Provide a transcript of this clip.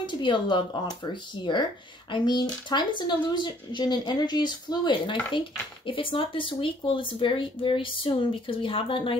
To be a love offer here. I mean, time is an illusion and energy is fluid. And I think if it's not this week, well, it's very, very soon, because we have that Nine